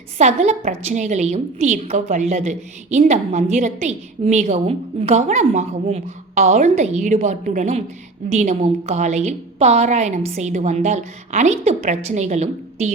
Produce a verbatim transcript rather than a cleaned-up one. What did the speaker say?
சகல பிரச்சனைகளையும் தீர்க்க வல்லது. இந்த மந்திரத்தை மிகவும் கவனமாகவும் ஆழ்ந்த ஈடுபாட்டுடனும் தினமும் காலையில் பாராயணம் செய்து வந்தால் அனைத்து பிரச்சனைகளும் தீரும்.